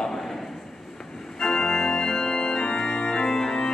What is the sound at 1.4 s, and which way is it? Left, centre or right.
Organ, centre.